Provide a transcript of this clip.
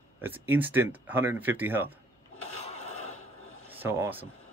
That's instant 150 health. So awesome.